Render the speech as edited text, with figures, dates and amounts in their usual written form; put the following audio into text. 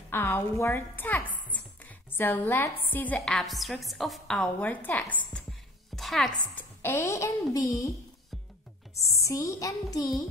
Our text. So let's see the abstracts of our text. Text A and B, C and D.